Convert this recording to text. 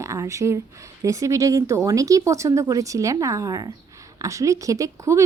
আর সেই রেসিপিটা কিন্তু অনেকেই পছন্দ করেছিলেন, আর আসলে খেতে খুবই।